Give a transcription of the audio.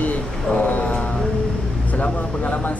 Selama pengalaman.